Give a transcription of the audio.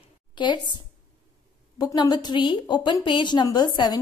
Kids, book number 3, open page number 7.